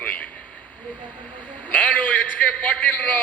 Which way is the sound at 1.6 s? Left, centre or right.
Left.